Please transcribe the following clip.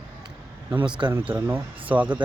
नमस्कार मित्रांनो, स्वागत आहे.